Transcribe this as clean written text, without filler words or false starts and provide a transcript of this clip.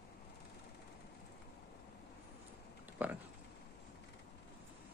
பாருங்கள்.